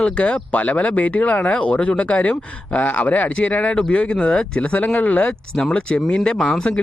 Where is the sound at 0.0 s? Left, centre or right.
Centre.